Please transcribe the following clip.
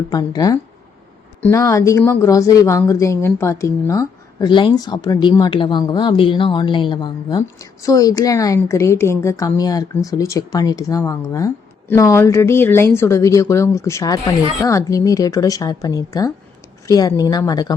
பண்ணுறேன். நான் அதிகமாக க்ராசரி வாங்குறது எங்கேன்னு பார்த்தீங்கன்னா ரிலையன்ஸ் அப்புறம் டிமார்ட்டில் வாங்குவேன். அப்படி இல்லைன்னா ஆன்லைனில் வாங்குவேன். ஸோ இதில் நான் எனக்கு ரேட் எங்கே கம்மியாக இருக்குன்னு சொல்லி செக் பண்ணிட்டு தான் வாங்குவேன். நான் ஆல்ரெடி ரிலையன்ஸோட வீடியோ கூட உங்களுக்கு ஷேர் பண்ணியிருக்கேன். அதுலேயுமே ரேட்டோட ஷேர் பண்ணியிருக்கேன். ஃப்ரீயாக இருந்தீங்கன்னா மறக்காம.